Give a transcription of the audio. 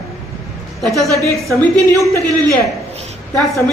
त्याच्यासाठी एक समिती नियुक्त केलेली आहे. त्या समिती.